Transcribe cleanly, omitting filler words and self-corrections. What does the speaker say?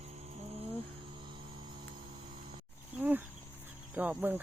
จอบเบิ่ง